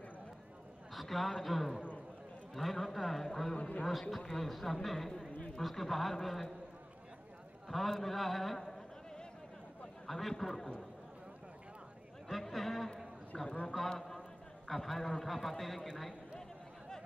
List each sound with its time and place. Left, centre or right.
0.9 s a man's voice: centre
3.5 s a man's voice: left
4.2 s a man's voice: centre
7.6 s a man's voice: centre
12.3 s a sound: centre
13.3 s a man's voice: centre